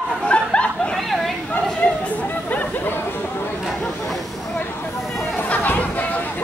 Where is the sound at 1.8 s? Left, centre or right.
Left.